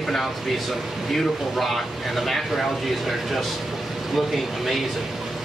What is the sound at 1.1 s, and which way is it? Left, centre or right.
Speech, centre.